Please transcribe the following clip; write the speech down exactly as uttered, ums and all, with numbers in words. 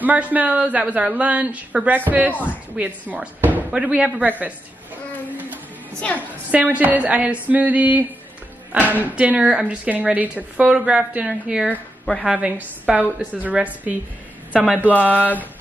Marshmallows, that was our lunch. For breakfast, s'mores. We had s'mores. What did we have for breakfast? Um, sandwiches. Sandwiches, I had a smoothie. Um, dinner, I'm just getting ready to photograph dinner here. We're having spout. This is a recipe. It's on my blog.